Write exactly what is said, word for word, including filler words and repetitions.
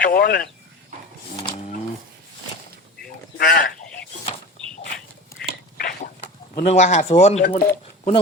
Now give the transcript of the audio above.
ศูนย์ อืม นะ ผู้หนึงว่าหาศูนย์ผู้หนึง